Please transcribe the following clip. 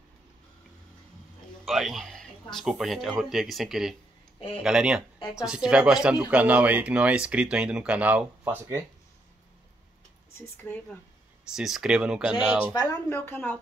Ai, desculpa, gente, arrotei aqui sem querer. Galerinha, se você estiver gostando do canal aí, que não é inscrito ainda no canal, faça o quê? Se inscreva. Se inscreva no canal. Gente, vai lá no meu canal.